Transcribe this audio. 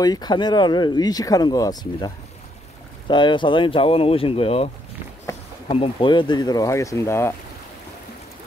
이 카메라를 의식하는 것 같습니다. 자, 이 사장님 자원 오신 거요. 한번 보여드리도록 하겠습니다.